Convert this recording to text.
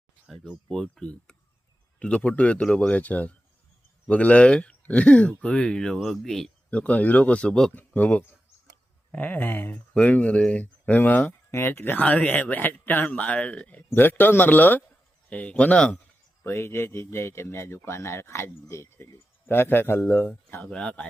तो पोटू. तुझो फोटो येतलो बघ ह्याच्यात. बघलंय? लोक हिरो कसो बघ, हो बघ. होय मरे, होय मा. भेटून मारलं. भेटून मारलं कोणा? पहिले दिले ते मी दुकानार खाल्ले. काय काय खाल्लं? सगळं.